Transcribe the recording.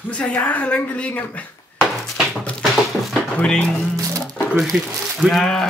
Muss ja jahrelang gelegen haben. Pudding. Pudding.